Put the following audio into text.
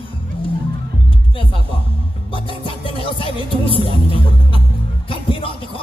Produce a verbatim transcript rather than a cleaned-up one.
แม่ทราบบอก ว่าจังสันจังไหนเอาใส่ไว้ถุงเสียนี่นะ คันพี่น้องจะขอ